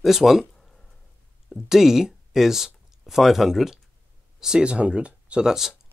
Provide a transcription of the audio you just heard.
This one, D is 500, C is 100, so that's